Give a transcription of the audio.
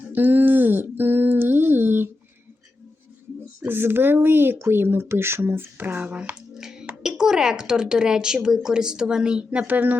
Ні, ні. З великої ми пишемо вправо. І коректор, до речі, використаний. Напевно,